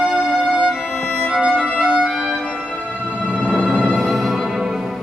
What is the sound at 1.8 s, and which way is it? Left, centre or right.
Music, centre.